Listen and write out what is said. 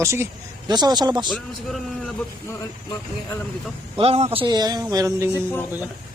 O sige, doon sa labas. Wala naman siguro mga labot, mga alam dito. Wala naman kasi ayun, mayroon ding motor dyan.